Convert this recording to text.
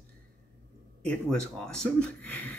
It was awesome.